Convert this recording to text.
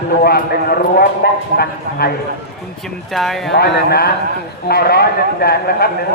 ตัวเป็นรั้วป้องกันภัย คุณชิมใจ 100นะเอา100แจกนะครับ